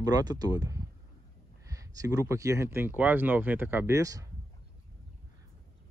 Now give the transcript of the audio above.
Brota toda. Esse grupo aqui a gente tem quase 90 cabeças.